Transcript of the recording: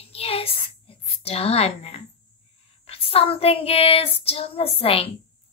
Yes, it's done. But something is still missing.